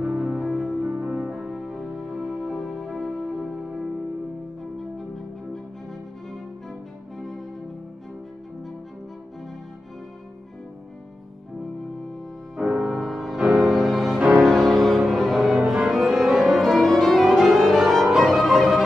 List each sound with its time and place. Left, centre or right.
0.0 s music: centre
6.3 s music: centre
12.5 s music: centre
14.1 s music: centre
14.4 s cello: centre